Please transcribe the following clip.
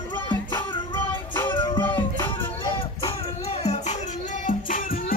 Right, to the right, to the right, to the left, to the left, to the left, to the left.